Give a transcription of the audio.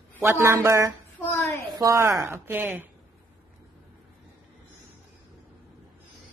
What number? 4. 4. Okay.